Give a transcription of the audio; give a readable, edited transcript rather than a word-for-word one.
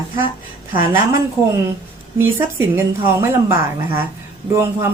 ถ้าฐานะมั่นคงมีทรัพย์สินเงินทองไม่ลำบากนะคะ ดวงความ